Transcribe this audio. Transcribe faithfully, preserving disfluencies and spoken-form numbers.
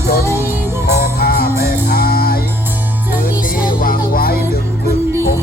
จนพ่อค้าแม่ขาย คืนนี้วางไว้ดึกดึกคง